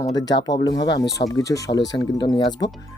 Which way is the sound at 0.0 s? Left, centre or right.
Centre.